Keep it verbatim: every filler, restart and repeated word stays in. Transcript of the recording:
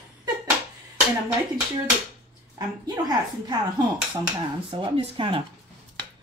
And I'm making sure that I'm, you know how it's in kind of humps sometimes. So I'm just kind of